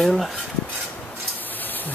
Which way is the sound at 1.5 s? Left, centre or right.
Left.